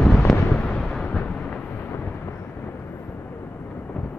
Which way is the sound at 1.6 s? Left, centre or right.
Left.